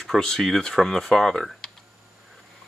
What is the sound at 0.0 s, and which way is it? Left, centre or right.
Speech, centre.